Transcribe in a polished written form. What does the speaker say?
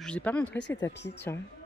Je vous ai pas montré ces tapis, tiens.